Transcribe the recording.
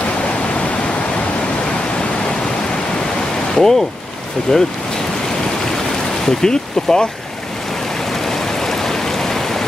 Oh, vergilbt. Vergilbter Bach.